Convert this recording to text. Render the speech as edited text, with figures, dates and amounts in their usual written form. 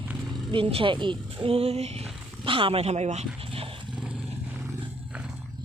ดินแฉะอีกเอ้ยพามาทำไมวะ